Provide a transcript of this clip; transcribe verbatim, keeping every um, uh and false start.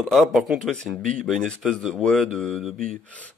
Ah, par contre, ouais, c'est une bille. Bah, une espèce de... Ouais, de, de bille.